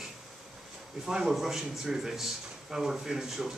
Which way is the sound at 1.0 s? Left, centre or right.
Centre.